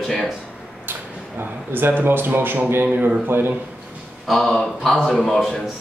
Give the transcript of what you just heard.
Chance. Is that the most emotional game you've ever played in? Positive emotions.